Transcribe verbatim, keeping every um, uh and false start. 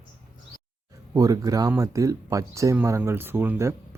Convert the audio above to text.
ஒரு கிராமத்தில் பச்சை மரங்கள் சூழ்ந்த.